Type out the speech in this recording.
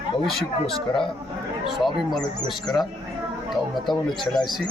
ಭವಿಷ್ಯಕ್ಕೋಸ್ಕರ, ಸ್ವಾಭಿಮಾನಕ್ಕೋಸ್ಕರ ತಾವು ಮತವನ್ನು ಚಲಾಯಿಸಿ.